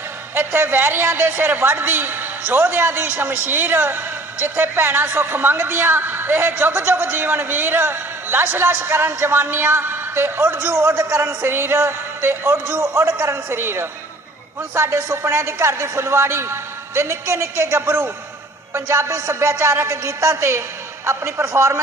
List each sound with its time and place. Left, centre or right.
0.3 s a woman's voice: right
12.8 s a woman's voice: right
14.8 s a woman's voice: right